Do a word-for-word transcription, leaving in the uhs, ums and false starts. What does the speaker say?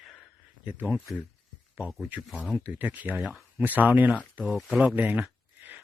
จะตัวห้องตือปอกูจุดปอห้องตือแท้เขียอ่ะเมื่อเช้านี้นะตัวกระรอกแดงนะ。